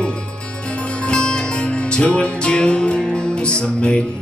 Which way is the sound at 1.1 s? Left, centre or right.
Left.